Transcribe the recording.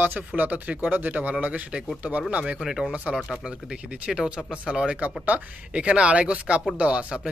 আছে ফুলাতা three quarter, যেটা ভালো লাগে সেটাই করতে পারবেন। আমি এখন এটা ওনার সালোয়ারটা আপনাদেরকে দেখিয়ে দিচ্ছি। এটা হচ্ছে আপনার সালোয়ারের কাপড়টা, এখানে 2.5 গজ কাপড় দেওয়া আছে। আপনি